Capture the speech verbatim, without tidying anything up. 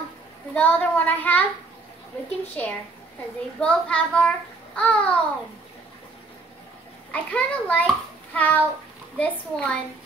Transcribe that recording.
The other one I have, we can share because we both have our own. I kind of like how this one.